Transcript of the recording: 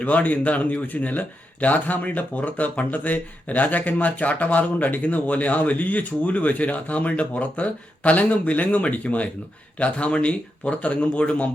പരിപാടി എന്താണെന്ന് ചോദിച്ചു കഴിഞ്ഞാൽ, രാധാമണിയുടെ പുറത്ത് പണ്ടത്തെ രാജാക്കന്മാർ ചാട്ടവാറ് കൊണ്ട് അടിക്കുന്ന പോലെ ആ വലിയ ചൂല് വെച്ച് രാധാമണിയുടെ പുറത്ത് തലങ്ങും വിലങ്ങും അടിക്കുമായിരുന്നു. രാധാമണി പുറത്തിറങ്ങുമ്പോഴും.